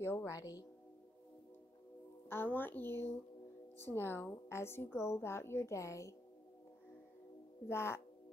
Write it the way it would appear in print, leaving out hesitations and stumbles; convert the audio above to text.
Feel ready. I want you to know as you go about your day that